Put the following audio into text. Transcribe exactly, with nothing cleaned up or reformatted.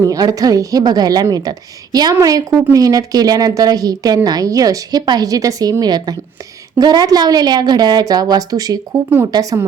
अडथळे हे बघायला मिळतात. यामुळे खूप मेहनत केल्यानंतरही त्यांना यश हे पाहिजे तसे मिळत नाही. घरात लावलेल्या घड्याळाचा वास्तूशी खूप मोठा संबंध.